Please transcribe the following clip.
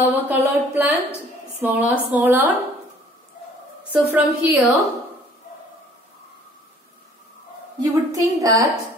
Flower colored plant, small r, small r. So from here, you would think that